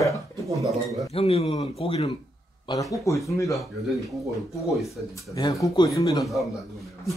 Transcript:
뚜껑 다 거야? 형님은 고기를 마저 굽고 있습니다. 여전히 구고 있어 진짜. 예, 굽고 있습니다. 사람도 아니고.